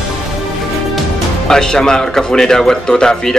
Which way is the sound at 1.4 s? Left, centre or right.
Centre.